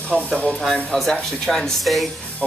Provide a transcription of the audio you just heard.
Pumped the whole time. I was actually trying to stay